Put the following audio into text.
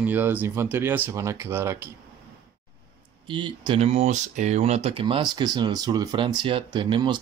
Unidades de infantería se van a quedar aquí. Y tenemos un ataque más que es en el sur de Francia. Tenemos